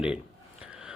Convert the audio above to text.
என்றேன்.